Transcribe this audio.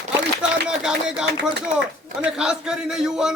આ વિસ્તારના ગામે ગામ ફરશો અને ખાસ કરીને યુવાનો.